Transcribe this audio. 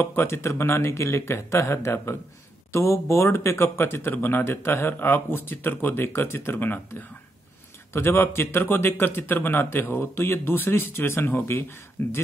Cup का चित्र बनाने के लिए कहता है अध्यापक, तो वो बोर्ड पे कप का चित्र बना देता है और आप उस चित्र को देखकर चित्र बनाते हो। तो जब आप चित्र को देखकर चित्र बनाते हो तो ये दूसरी सिचुएशन होगी।